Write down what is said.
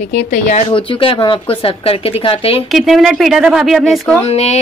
देखिए तैयार हो चुका है। अब हम आपको सर्व करके दिखाते हैं। कितने मिनट फेंटा था भाभी आपने इसको? हमने